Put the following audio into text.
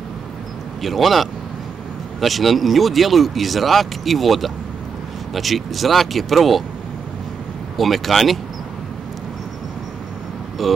Jer ona, znači na nju djeluju i zrak i voda. Znači zrak je prvo omekani,